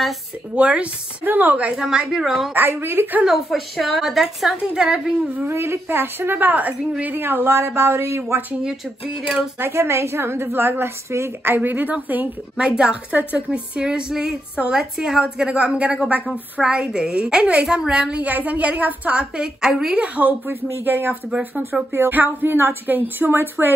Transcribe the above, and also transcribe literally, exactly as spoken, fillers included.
Worse. I don't know, guys, I might be wrong. I really can't know for sure, but that's something that I've been really passionate about. I've been reading a lot about it, watching YouTube videos. Like I mentioned on the vlog last week, I really don't think my doctor took me seriously. So let's see how it's gonna go. I'm gonna go back on Friday. Anyways, I'm rambling, guys. I'm getting off topic. I really hope with me getting off the birth control pill help me not to gain too much weight.